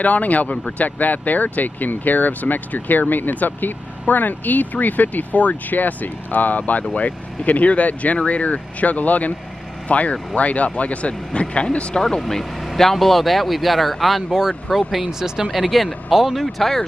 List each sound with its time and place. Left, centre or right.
0.0 s speech: left; by 16.8 s centre